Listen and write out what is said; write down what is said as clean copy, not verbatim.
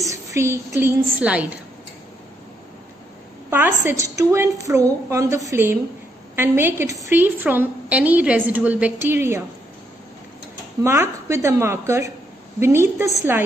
Free clean slide. Pass it to and fro on the flame and make it free from any residual bacteria. Mark with a marker beneath the slide.